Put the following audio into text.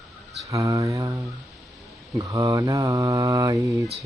ছায়া ঘনাইছে।